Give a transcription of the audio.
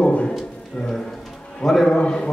Whatever.